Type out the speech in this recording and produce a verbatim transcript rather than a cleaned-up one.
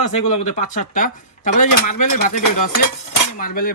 আছে এগুলোর মধ্যে পাঁচ সাতটা। তারপরে এই যে মার্বেলের ভাতের প্লেট আছে, মার্বেলের।